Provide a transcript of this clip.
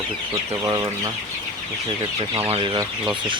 Profit করতে পারবেন না। তো সেক্ষেত্রে খামারিরা লসের।